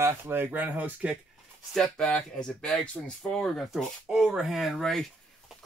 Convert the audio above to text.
Back leg roundhouse kick, step back as the bag swings forward. We're going to throw overhand right.